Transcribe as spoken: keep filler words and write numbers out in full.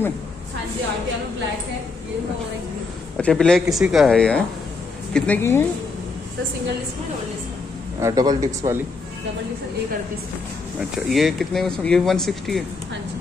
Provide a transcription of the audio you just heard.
में? हाँ जी, R T R में ब्लैक है ये और एक। अच्छा, ब्लैक किसी का है ये? कितने की है? Sir single disc है, डबल डिस्क है? डबल डिस्क वाली। डबल डिस्क एक अड़तीस। अच्छा, ये कितने उसमें? ये वन सिक्सटी है। हाँ जी।